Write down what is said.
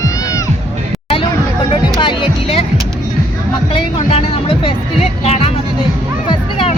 എന്തായാലും കൊണ്ടോട്ടി പാലിയേറ്റീവിലെ മക്കളെയും കൊണ്ടാണ് നമ്മൾ ഫെസ്റ്റിന് കാണാൻ വന്നത്. ഫെസ്റ്റ്.